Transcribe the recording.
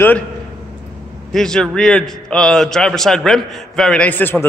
Good. Here's your rear driver's side rim. Very nice. This one does.